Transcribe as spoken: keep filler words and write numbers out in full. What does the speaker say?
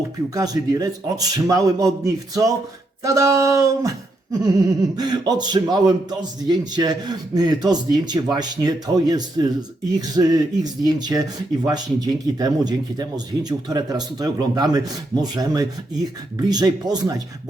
Piłkarzy The Reds, otrzymałem od nich co? Tadam! Otrzymałem to zdjęcie, to zdjęcie właśnie, to jest ich, ich zdjęcie i właśnie dzięki temu, dzięki temu zdjęciu, które teraz tutaj oglądamy, możemy ich bliżej poznać.